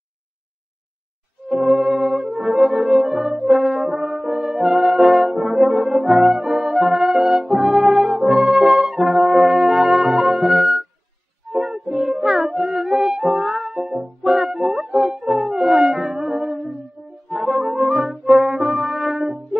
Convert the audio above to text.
用指头撕破，我不是不能。